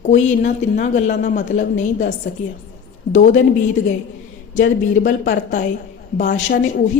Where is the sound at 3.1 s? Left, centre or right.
Left.